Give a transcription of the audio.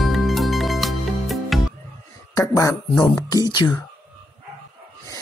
Các bạn nom kỹ chưa?